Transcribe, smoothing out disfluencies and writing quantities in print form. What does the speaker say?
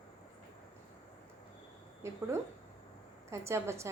ఇప్పుడు కచ్చాపచ్చా.